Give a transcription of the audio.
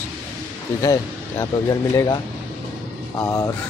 ठीक है, यहाँ पे ओरिजिनल मिलेगा। और।